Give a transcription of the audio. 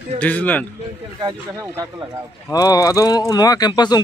ᱰᱤᱡᱽᱞᱮᱱᱰ᱾ ᱪᱮᱫ ᱞᱮᱠᱟ ᱦᱤᱡᱩᱜ ᱠᱟᱱᱟ, ᱚᱱᱠᱟ ᱠᱚ ᱞᱟᱜᱟᱣ ᱠᱟᱜᱼᱟ᱾ ᱦᱚᱸ, ᱟᱫᱚ ᱱᱚᱣᱟ ᱠᱮᱢᱯᱟᱥ ᱫᱚ।